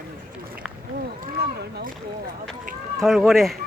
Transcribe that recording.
돌고래.